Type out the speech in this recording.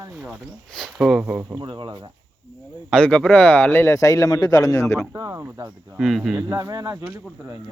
நீங்கள் வாட்டுங்க. ஓ ஹோ ஹோ. மூணு அவ்வளோதான். அதுக்கப்புறம் அல்லையில் சைடில் மட்டும் தொலைஞ்சு வந்துடும். மட்டும் தளர்த்துக்கலாம். ம், ம். எல்லாமே நான் சொல்லி கொடுத்துருவேன்.